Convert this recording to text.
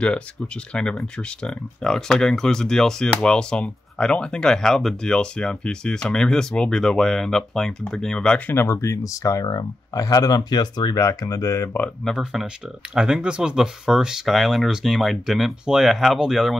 disc, which is kind of interesting. Yeah, it looks like it includes the DLC as well, so I don't think I have the DLC on PC, so maybe this will be the way I end up playing through the game. I've actually never beaten Skyrim. I had it on PS3 back in the day, but never finished it. I think this was the first Skylanders game I didn't play. I have all the other ones.